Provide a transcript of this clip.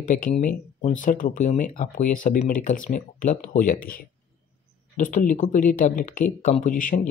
Packing में 59 रुपयों में आपको ये सभी मेडिकल्स में उपलब्ध हो जाती है। दोस्तों, लिकोपेडी टैबलेट के कंपोजिशन।